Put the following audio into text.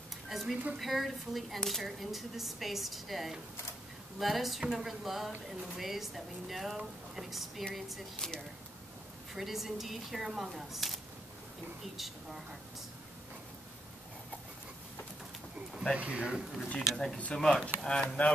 As we prepare to fully enter into this space today, let us remember love in the ways that we know and experience it here, for it is indeed here among us, in each of our hearts. Thank you, Regina. Thank you so much. And now